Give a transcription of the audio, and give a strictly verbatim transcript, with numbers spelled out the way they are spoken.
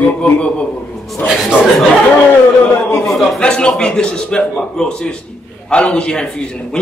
Bro, bro, bro, bro, bro, bro. Stop, stop, stop. No, no, no, no, no. Stop, let's not be disrespectful, bro, seriously. How long was you here infusing it? When